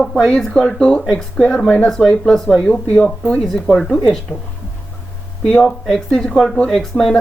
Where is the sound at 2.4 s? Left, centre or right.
Left.